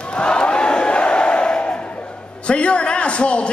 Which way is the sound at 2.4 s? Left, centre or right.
Left.